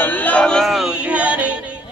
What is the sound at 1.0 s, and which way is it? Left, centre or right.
Music, centre.